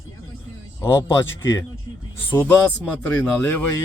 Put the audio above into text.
Опачки. Сюда смотри, налево.